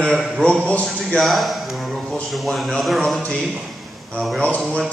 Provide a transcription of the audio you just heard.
To grow closer to God. We want to grow closer to one another on the team. We also want